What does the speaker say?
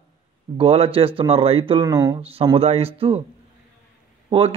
గోల చేస్తున్న రైతులను సముదాయిస్తూ ఓకే.